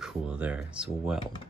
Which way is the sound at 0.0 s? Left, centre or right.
Centre.